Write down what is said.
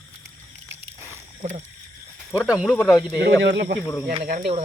புரோட்டா முழு புரோட்டா வச்சுட்டு கொஞ்சம் வரல. பிச்சு போட்டுருக்கோம். அந்த கரண்டி விடுங்க.